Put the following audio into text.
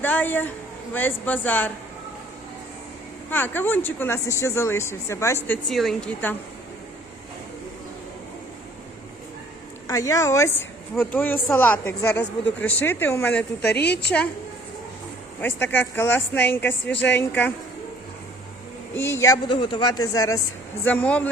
Виглядає весь базар. А, кавунчик у нас ще залишився, бачите, ціленький там. А я ось готую салатик. Зараз буду кришити. У мене тут аріча. Ось така класненька, свіженька. І я буду готувати зараз замовлення.